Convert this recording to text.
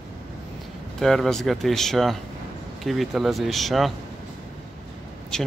Tervezgetéssel, kivitelezéssel.